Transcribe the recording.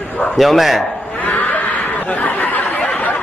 ញោមហ៎។